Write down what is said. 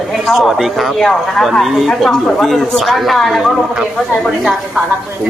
สวัสดีครับ วันนี้ผมอยู่ที่ศาลหลักเมืองนะครับ เขาใช้บริการในศาลหลักเมือง กรุง